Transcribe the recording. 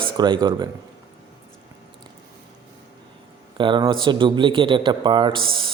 ক্রয় করবেন। কারণ হচ্ছে ডুপ্লিকেট একটা পার্টস।